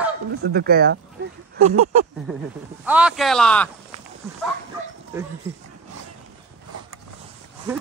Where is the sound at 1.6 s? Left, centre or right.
Right.